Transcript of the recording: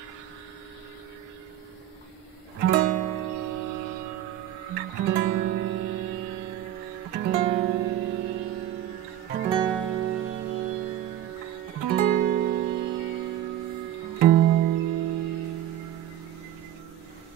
(no speech)